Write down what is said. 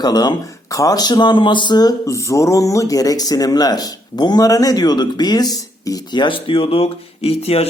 Bakalım. Karşılanması zorunlu gereksinimler. Bunlara ne diyorduk biz? İhtiyaç diyorduk. İhtiyaç.